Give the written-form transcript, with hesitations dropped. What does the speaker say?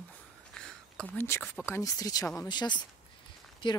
Кабанчиков пока не встречала. Но сейчас первый.